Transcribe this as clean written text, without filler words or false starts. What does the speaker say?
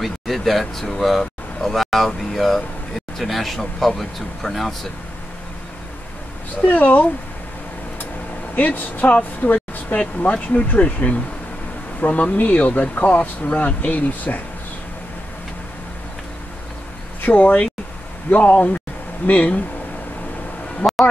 Did that to allow the international public to pronounce it. Still, it's tough to expect much nutrition from a meal that costs around 80 cents. Choi Yong Min,